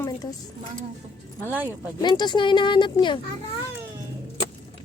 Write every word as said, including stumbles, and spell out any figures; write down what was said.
Mentos. Maanghang to. Malayo pa dyan. Mentos nga hinahanap niya. Aray!